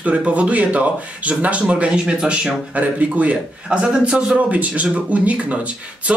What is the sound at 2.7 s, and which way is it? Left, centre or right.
Speech, right.